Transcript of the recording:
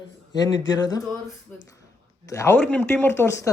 ಏನಿದ್ದಿರೋದು? ತೋರಿಸ್ಬೇಕು. ಅವ್ರು ನಿಮ್ಮ ಟೀಮವ್ರು ತೋರಿಸ್ತಾರೆ.